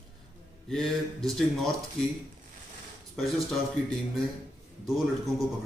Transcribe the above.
ये district north की special staff की टीम ने दो लड़कों को पकड़ा।